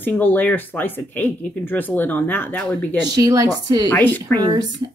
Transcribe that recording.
Single layer slice of cake. You can drizzle it on that. That would be good. She likes to ice cream. Hers.